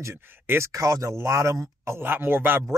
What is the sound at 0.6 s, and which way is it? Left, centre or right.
Speech, right.